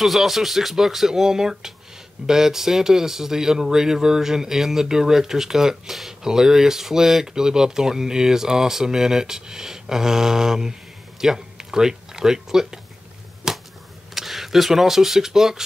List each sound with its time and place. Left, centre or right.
0.0 s speech: centre
13.4 s a sound: centre
14.1 s speech: centre